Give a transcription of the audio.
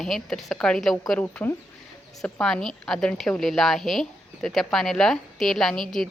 आहे. तर सकाळी लवकर उठून असं पाणी आदन ठेवलेलं आहे. तर त्या पाण्याला तेल आणि.